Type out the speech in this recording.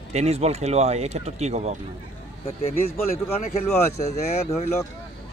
Tennis ball খেলোৱা হয়, এই ক্ষেত্ৰত কি ক'ব আপোনাৰ? টেনিছ বল এইটো কাৰণে খেলোৱা হৈছে যে ধৰি লওক।